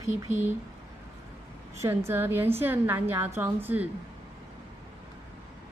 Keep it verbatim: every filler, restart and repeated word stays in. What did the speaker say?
P P，选择连线蓝牙装置。